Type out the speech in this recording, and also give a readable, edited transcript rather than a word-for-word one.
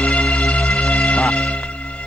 വാ.